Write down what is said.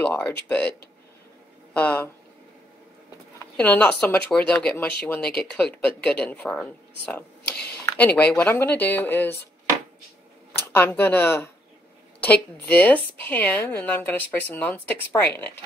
Large, but you know, not so much where they'll get mushy when they get cooked, but good and firm. So anyway, what I'm going to do is I'm going to take this pan and I'm going to spray some nonstick spray in it.